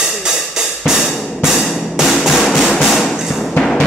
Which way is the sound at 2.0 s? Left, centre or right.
Centre.